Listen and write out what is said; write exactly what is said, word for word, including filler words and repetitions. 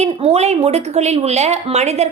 மூலை முடுக்குகளில் உள்ள மனிதர்கள்.